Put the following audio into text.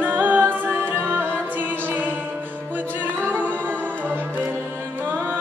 نظرة تيجي وتروح.